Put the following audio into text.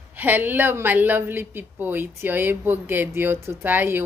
Hello my lovely people, it's your able girl, the Otota.